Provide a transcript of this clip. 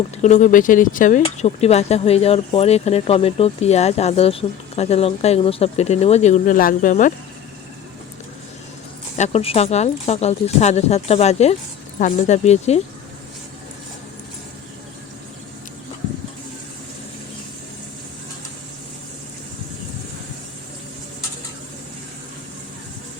শুকটিগুলোকে বেছে নিচ্ছি আমি। শুকটি বাছা হয়ে যাওয়ার পরে এখানে টমেটো, পেঁয়াজ, আদা রসুন, কাঁচা লঙ্কা এগুলো সব কেটে নেবো, যেগুলো লাগবে আমার। এখন সকাল সকাল থেকে 7:30 বাজে, রান্না চাপিয়েছি।